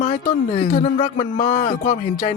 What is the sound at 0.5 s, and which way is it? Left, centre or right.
Speech, left.